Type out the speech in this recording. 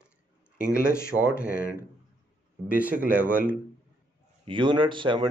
English Shorthand, Basic Level, Unit 7.